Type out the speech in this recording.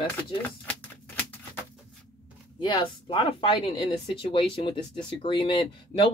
Messages. Yes, a lot of fighting in this situation with this disagreement. No